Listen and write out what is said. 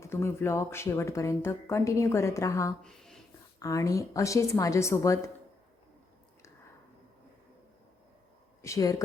तुम्ही व्लॉग शेवटपर्यंत कंटिन्यू करत राहा आणि असेच माझ्यासोबत शेअर.